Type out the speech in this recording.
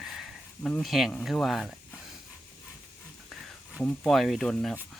มันแห้งคือว่าแหละ ผมปล่อยไว้ดนนะครับ